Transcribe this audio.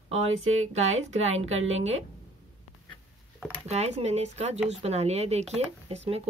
और इसे guys grind कर लेंगे। गाइस मैंने इसका जूस बना लिया है, देखिए इसमें।